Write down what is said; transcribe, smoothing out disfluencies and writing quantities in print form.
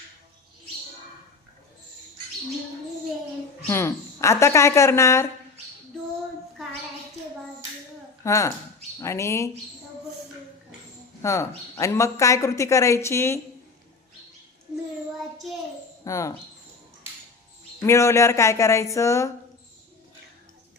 आता काय करणार? दोन काढायचे बाजूला. हां, आणि? डबल दोन काढायचे. हां, आणि मग काय कृती करायची? मिळवायचे. हां, मिळवल्यावर काय करायचं?